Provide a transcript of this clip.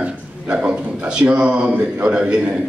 La confrontación, de que ahora viene.